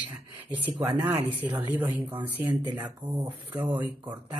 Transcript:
El psicoanálisis, los libros inconscientes, Lakoff, Freud, Cortázar.